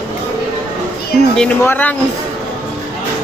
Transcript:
Ginumorang.